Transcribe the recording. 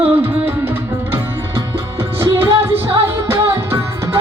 ভারী। সিরাজ সাইতান।